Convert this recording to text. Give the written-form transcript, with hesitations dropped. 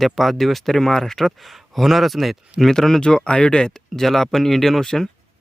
5 दिवस तरी महाराष्ट्रात होणारच नाहीत. मित्रांनो, जो IOD आहेत, ज्याला आपण इंडियन ओशन.